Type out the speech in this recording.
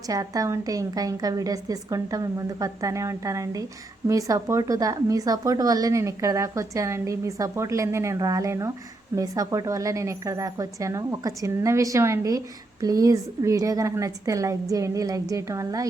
చేస్తా ఉంటే ఇంకా ఇంకా వీడియోస్ తీసుకుంటూ మీ ముందుకు వస్తానే ఉంటానండి. మీ సపోర్ట్ వల్లే నేను ఇక్కడ దాకా వచ్చానండి. మీ సపోర్ట్ లేనిదే నేను రాలేను. మీ సపోర్ట్ వల్లే నేను ఇక్కడ దాకా వచ్చాను. ఒక చిన్న విషయం అండి, ప్లీజ్ వీడియో కనుక నచ్చితే లైక్ చేయండి. లైక్ చేయటం వల్ల.